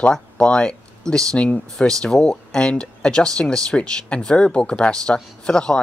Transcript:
By listening first of all and adjusting the switch and variable capacitor for the high.